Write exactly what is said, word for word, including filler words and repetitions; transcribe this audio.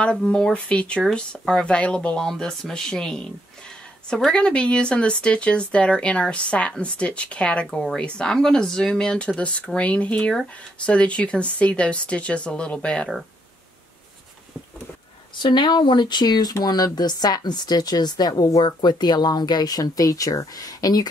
Of more features are available on this machine. So we're gonna be using the stitches that are in our satin stitch category. So I'm gonna zoom into the screen here so that you can see those stitches a little better. So now I want to choose one of the satin stitches that will work with the elongation feature. And you